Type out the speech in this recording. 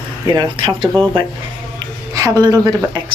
You know, comfortable, but have a little bit of extra.